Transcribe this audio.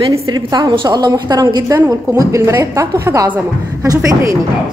كمان السرير بتاعها ما شاء الله محترم جدا، والكومود بالمراية بتاعته حاجة عظمه. هنشوف إيه تاني؟